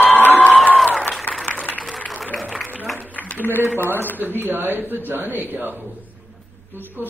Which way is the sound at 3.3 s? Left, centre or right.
Left.